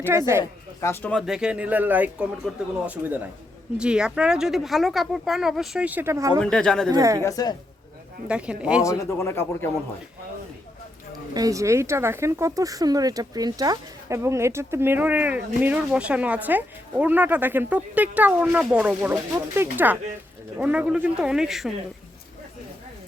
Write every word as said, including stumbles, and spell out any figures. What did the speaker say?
ঠিক আছে, কাস্টমার দেখে নিলে লাইক কমেন্ট করতে কোনো অসুবিধা নাই। জি, আপনারা যদি ভালো কাপড় পান অবশ্যই সেটা ভালো। কমেন্টে জানিয়ে দেবেন, হ্যাঁ। ঠিক আছে? দেখেন এই যে দোকানের কাপড় কেমন হয়। এই যে এইটা দেখেন কত সুন্দর এটা প্রিন্টটা, এবং এটাতে মিররের মিরর বসানো আছে। ওড়নাটা দেখেন, প্রত্যেকটা ওড়না বড় বড়, প্রত্যেকটা ওড়নাগুলো কিন্তু অনেক সুন্দর।